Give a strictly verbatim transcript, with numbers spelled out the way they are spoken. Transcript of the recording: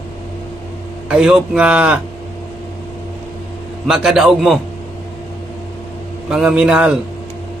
I hope nga makadaog mo, mga minahal.